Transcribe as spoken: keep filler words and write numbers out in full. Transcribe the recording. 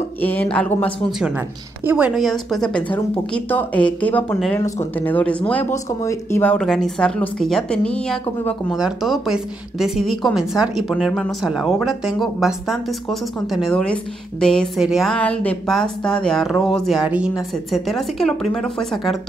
En algo más funcional. Y bueno, ya después de pensar un poquito eh, qué iba a poner en los contenedores nuevos, cómo iba a organizar los que ya tenía, cómo iba a acomodar todo, pues decidí comenzar y poner manos a la obra. Tengo bastantes cosas, contenedores de cereal, de pasta, de arroz, de harinas, etcétera. Así que lo primero fue sacar